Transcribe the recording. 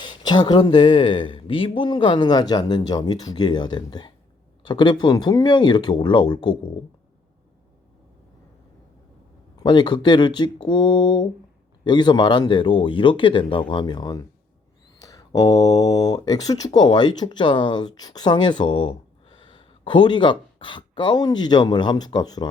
자, 그런데 미분 가능하지 않는 점이 두 개여야 된대. 자, 그래프는 분명히 이렇게 올라올 거고, 만약에 극대를 찍고 여기서 말한 대로 이렇게 된다고 하면 x축과 y축 축상에서 거리가 가까운 지점을 함수값으로.